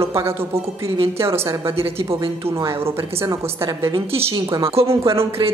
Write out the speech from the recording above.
L'ho pagato poco più di 20 euro, sarebbe a dire tipo 21 euro, perché sennò costerebbe 25, ma comunque non credo.